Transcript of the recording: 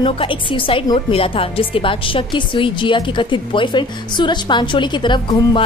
का एक suicide note मिला था, जिसके बाद शक की सुई जिया के कथित बॉयफ्रेंड सूरज पांचोली की तरफ घुमा।